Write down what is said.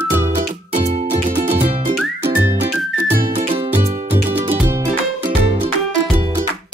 (no speech)